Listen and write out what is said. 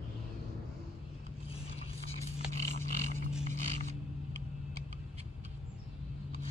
(no speech)